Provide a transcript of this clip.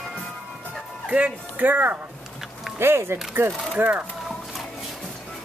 Good girl. That is a good girl.